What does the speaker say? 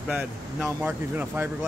Bed. Now Marky's gonna fiberglass.